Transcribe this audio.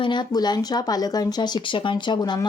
महिन्यात मुलांच्या, पालकांच्या, शिक्षकांच्या गुणांना.